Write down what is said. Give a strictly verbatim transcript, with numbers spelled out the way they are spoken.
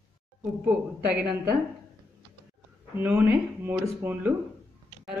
ఉప్పు తగినంత, నూనె మూడు స్పూన్లు.